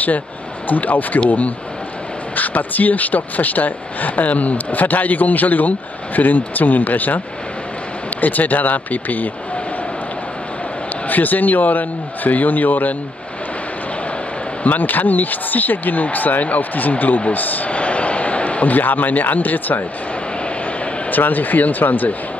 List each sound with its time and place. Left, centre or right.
0.7 s speech: left
2.3 s speech: left
8.2 s speech: left
11.1 s speech: left
14.6 s speech: left
17.6 s a man's voice: left
21.1 s speech: left